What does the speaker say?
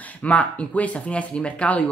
Ma in questa finestra di mercato io